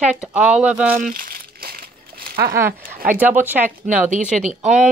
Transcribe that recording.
Checked all of them. I double checked. No, these are the only